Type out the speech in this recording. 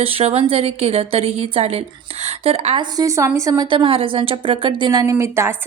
श्रवण जरी केलं तरीही चालेल. तर आज श्री स्वामी समर्थ महाराजांच्या प्रकट दिनानिमित्त आज.